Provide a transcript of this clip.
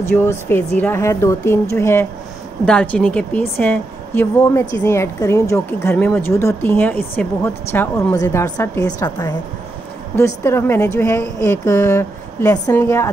जो सफ़ेद ज़ीरा है, 2-3 जो है दालचीनी के पीस हैं, ये वो मैं चीज़ें ऐड कर रही हूँ जो कि घर में मौजूद होती हैं। इससे बहुत अच्छा और मज़ेदार सा टेस्ट आता है। दूसरी तरफ मैंने जो है एक लहसुन लिया।